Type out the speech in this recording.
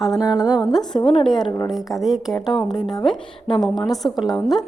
அதனால தான் வந்து சிவனடியார்களுடைய கதையை கேட்டோம் அப்படின்னாவே நம்ம மனசுக்குள்ளே வந்து.